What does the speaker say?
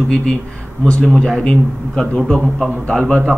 चुकी थी। मुस्लिम मुजाहिदीन का दो टोक मुतालबा था।